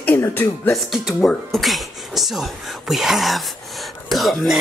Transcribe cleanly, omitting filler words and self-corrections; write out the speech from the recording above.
Inner tube, let's get to work. Okay, so we have the